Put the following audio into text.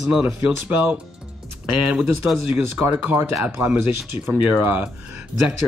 Another field spell, and what this does is you can discard a card to add Polymerization from your deck to